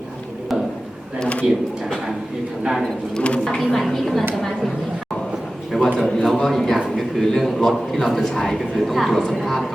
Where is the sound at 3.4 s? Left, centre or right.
Centre.